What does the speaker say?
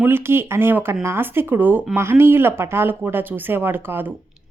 ముల్కీ అనే ఒక నాస్తికుడు మహనీయుల పటాలు కూడా చూసేవాడు కాదు.